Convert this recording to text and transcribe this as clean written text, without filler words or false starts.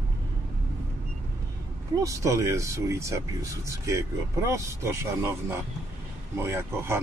Prosto jest ulica Piłsudskiego. Prosto, szanowna moja kochana.